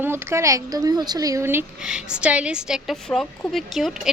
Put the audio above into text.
চমৎকার, একদমই হচ্ছিল ইউনিক স্টাইলিশ একটা ফ্রক, খুবই কিউট।